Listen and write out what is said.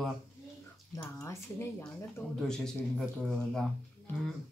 Да, сегодня я готовлю. Дочь сегодня готовила, да.